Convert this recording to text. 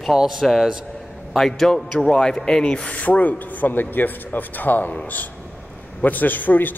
Paul says, I don't derive any fruit from the gift of tongues. What's this fruit he's